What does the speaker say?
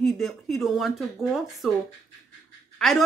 He don't want to go. So I don't.